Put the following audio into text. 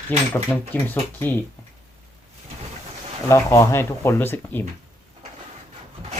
จิ้มกับน้ำจิ้มสุกี้ เราขอให้ทุกคนรู้สึกอิ่ม